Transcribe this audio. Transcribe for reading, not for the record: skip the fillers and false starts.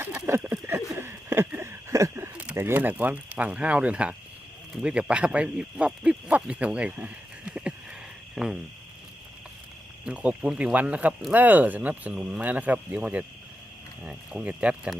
ใจ๋เย็นนะก่อน ฟั่งห้าวด้วยนะ เพื่อจะปาไปวิบวับวิบวับอยู่ไง ขอบคุณปี้วันนะครับ เนอะ สนับสนุนมานะครับ เดี๋ยวเราจะคงจะจัดกั๋น